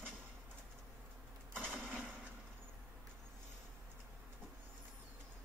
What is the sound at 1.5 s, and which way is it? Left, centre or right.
Mechanisms, centre.